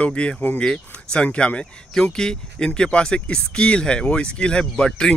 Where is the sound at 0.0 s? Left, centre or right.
Left.